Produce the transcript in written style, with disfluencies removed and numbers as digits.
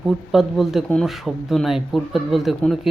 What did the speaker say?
ফুটপাত বলতে কোনো শব্দ নাই, ফুটপাত বলতে কোনো।